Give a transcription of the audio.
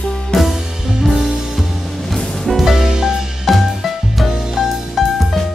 (no speech)